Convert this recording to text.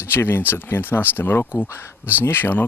1915 roku wzniesiono